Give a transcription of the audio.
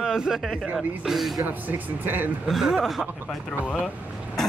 It's gonna be easier to drop 6 and 10. If I throw up.